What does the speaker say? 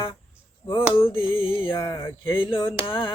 বল দিয়া খেল না।